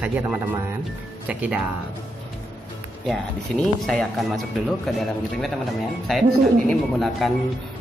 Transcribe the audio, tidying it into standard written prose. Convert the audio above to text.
Saja teman-teman, check it out. Ya, di sini saya akan masuk dulu ke dalam YouTube teman-teman. Saya saat ini menggunakan